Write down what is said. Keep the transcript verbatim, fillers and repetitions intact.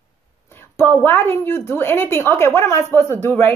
But why didn't you do anything? Okay, what am I supposed to do right